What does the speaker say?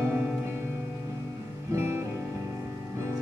(no speech)